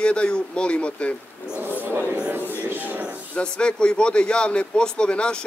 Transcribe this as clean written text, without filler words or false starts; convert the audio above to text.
Molimo te. Za sve koji vode javne poslove naše.